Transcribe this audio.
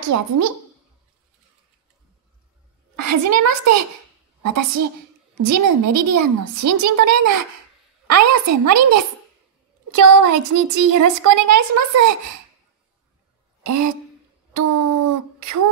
あずみ。はじめまして。私、ジムメリディアンの新人トレーナー、綾瀬マリンです。今日は一日よろしくお願いします。今日